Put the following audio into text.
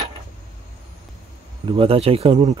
หรือว่าถ้าใช้เครื่องรุ่น